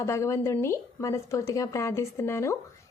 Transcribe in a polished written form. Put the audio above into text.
భగవంతుణ్ణి మనస్ఫూర్తిగా ప్రార్థిస్తున్నాను.